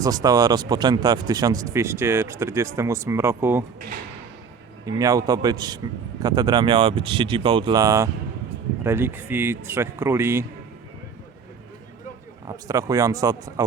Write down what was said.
Została rozpoczęta w 1248 roku i katedra miała być siedzibą dla relikwii Trzech Króli. Abstrahując od